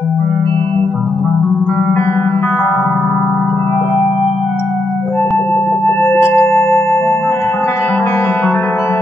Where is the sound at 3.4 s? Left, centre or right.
Left.